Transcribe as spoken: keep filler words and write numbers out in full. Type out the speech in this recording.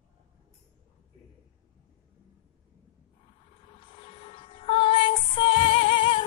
Lingsir.